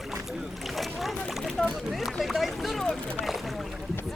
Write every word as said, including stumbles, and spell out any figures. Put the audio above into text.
Приймай нам свята водиця і дай здоров'я.